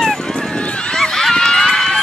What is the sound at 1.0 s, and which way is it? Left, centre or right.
Run, centre.